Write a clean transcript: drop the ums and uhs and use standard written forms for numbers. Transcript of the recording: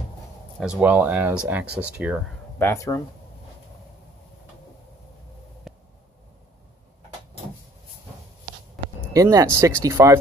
as well as access to your bathroom. In that 65